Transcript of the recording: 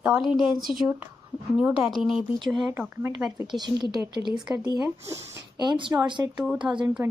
All India Institute New Delhi ने भी जो है डॉक्यूमेंट वेरिफिकेशन की डेट रिलीज़ कर दी है। एम्स नॉर्सेट 2020।